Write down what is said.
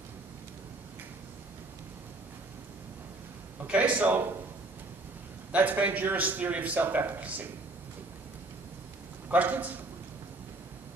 Okay, so that's Bandura's theory of self-efficacy. Questions?